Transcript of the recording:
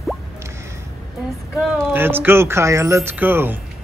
Let's go. Let's go, Kaya. Let's go.